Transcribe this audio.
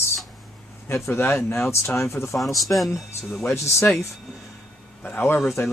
Head for that, and now it's time for the final spin, so the wedge is safe. But however, if they